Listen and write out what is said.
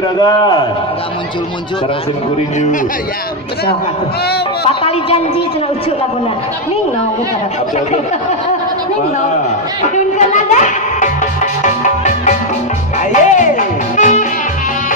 Juragan. Nggak muncul-muncul. Sareng sim kuring yuk. Ya, Sok atuh. Patali janji cenah ucu laguna. Ning nong. Ning nong. Nuhunkeun nada. Aye.